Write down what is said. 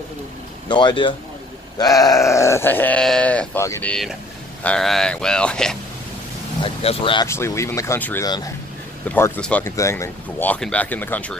No idea? Fuck it, dude. All right, well, I guess we're actually leaving the country then. To park this fucking thing, then walking back in the country.